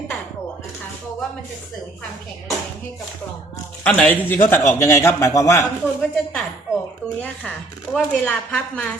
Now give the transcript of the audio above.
ตัดออกนะคะ เพราะว่ามันจะเสริมความแข็งแรงให้กับกล่องเรา อันไหนจริงๆเขาตัดออกยังไงครับ หมายความว่า บางคนก็จะตัดออกตรงเนี้ยค่ะ เพราะว่าเวลาพับมา